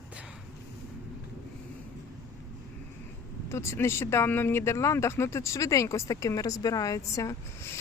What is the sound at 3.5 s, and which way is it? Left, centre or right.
Speech, left.